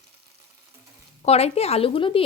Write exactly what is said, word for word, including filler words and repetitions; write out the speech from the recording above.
কড়াইতে আলুগুলো দিয়ে।